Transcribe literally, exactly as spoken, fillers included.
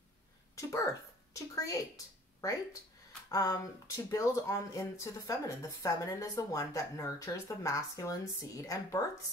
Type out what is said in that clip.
To birth, to create, right? Um, to build on into the feminine. The feminine is the one that nurtures the masculine seed and births.